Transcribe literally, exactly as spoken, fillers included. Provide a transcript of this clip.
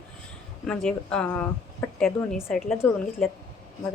म्हणजे पट्ट्या दोन्ही साईडला जोडून घेतल्यात. बघा.